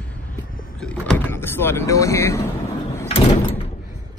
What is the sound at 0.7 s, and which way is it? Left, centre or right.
Speech, centre.